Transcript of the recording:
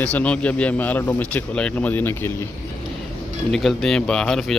ऐसा हो कि अभी हमारा डोमेस्टिक फ़्लाइट मदीना के लिए, तो निकलते हैं बाहर, फिर।